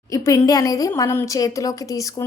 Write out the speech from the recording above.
ఈ పిండి అనేది మనం చేతిలోకి తీసుకుంటే.